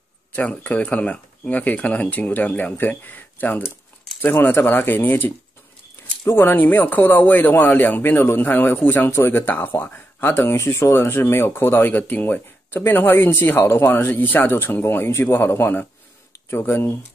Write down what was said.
这样子各位看到没有？应该可以看得很清楚，这样两边这样子，最后呢再把它给捏紧。如果呢你没有扣到位的话呢，两边的轮胎会互相做一个打滑，它等于是说呢是没有扣到一个定位。这边的话运气好的话呢是一下就成功了，运气不好的话呢就跟。